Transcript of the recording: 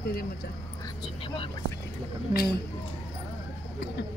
ಹ್ಞೂ.